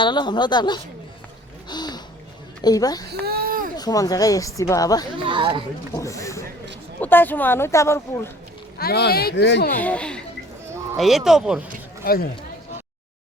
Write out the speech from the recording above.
দাঁড়ালো, আমরাও দাঁড়ালাম। এইবার সমান জায়গায় এসছি বাবা। কোথায় সমান? ওই তো আবার উপর। এই তো ওপর।